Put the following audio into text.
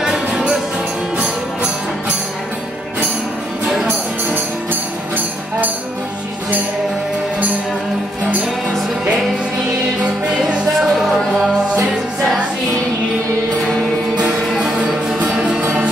Since I've seen you.